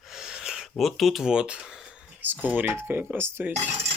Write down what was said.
От тут от сковорідка якраз стоїть.